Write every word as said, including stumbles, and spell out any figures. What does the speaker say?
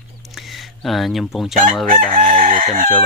ខ្ញុំពងចាំមើលវាដែរវាទៅចូល។